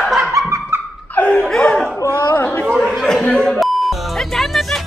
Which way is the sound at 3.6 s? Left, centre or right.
Centre.